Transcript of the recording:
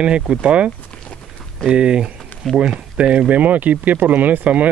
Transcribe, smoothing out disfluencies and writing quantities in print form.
Ejecutada. Bueno, vemos aquí que por lo menos estamos.